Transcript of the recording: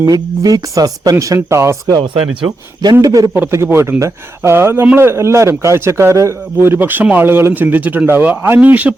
Mid week suspension task അവസാനിച്ചു. രണ്ടുപേര് പുറത്തേക്ക് പോയിട്ടുണ്ട്. നമ്മൾ എല്ലാവരും കാഴ്ചക്കാർ ഭൂരിപക്ഷം ആളുകളും ചിന്തിച്ചിട്ടുണ്ടാവുക അനീഷ്.